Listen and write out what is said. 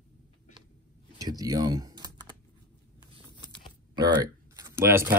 Kid DeJong. All right, last pack.